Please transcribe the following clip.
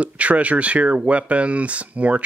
Treasures here, weapons, more